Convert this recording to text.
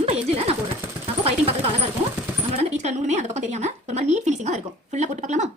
எஜ்ஜில் நான் போடுறேன். அப்போ பைப்பிங் பார்க்கறதுக்கு அழகா இருக்கும். நம்மளோட அந்த பீச் கலர் நூலுமே அந்த பக்கம் தெரியாம ஒரு மாதிரி நீட் ஃபினிஷிங்காக இருக்கும். ஃபுல்லாக போட்டு பார்க்கலாமா?